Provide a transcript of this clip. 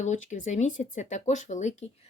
Брелочків за місяць, це також великий.